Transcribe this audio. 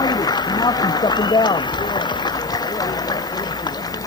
Up and down.